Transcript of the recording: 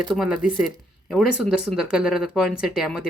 तुम्हाला दिसेल. एवढे सुंदर सुंदर कलर येतात पॉइन्सेटियामध्ये.